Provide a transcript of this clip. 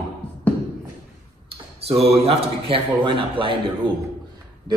So you have to be careful when applying the rule. The